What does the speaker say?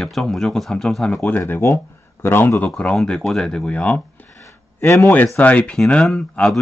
없죠? 무조건 3.3에 꽂아야 되고 그라운드도 그라운드에 꽂아야 되고요. MOSI 핀은